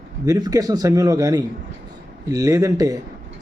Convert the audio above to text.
Verification సమయంలో కానీ లేదంటే.